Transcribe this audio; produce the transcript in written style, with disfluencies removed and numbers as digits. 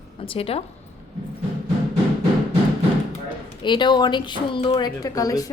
আচ্ছা, এটাও অনেক সুন্দর একটা কালেকশন।